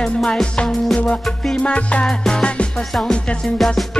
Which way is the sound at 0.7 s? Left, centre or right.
Centre.